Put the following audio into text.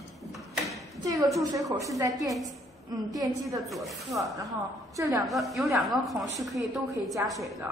这个注水口是在电机的左侧，然后这有两个孔是都可以加水的。